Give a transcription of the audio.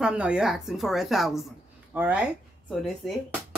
From now, you're asking for 1,000. All right? So they say.